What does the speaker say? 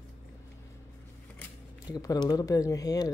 You can put a little bit in your hand.